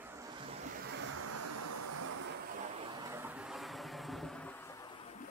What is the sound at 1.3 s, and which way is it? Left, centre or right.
Vehicle, right.